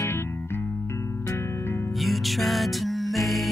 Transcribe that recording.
You tried to make.